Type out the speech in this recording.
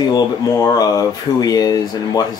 A little bit more of who he is and what his